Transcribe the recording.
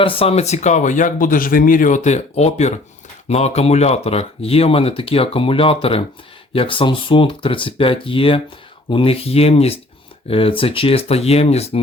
Тепер саме цікаве, як будеш вимірювати опір на акумуляторах. Є у мене такі акумулятори, як Samsung 35E, у них ємність, це чиста ємність.